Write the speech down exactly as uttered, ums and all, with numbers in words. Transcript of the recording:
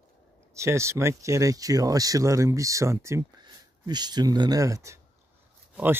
Kesmek gerekiyor. Aşıların bir santim üstünden, evet.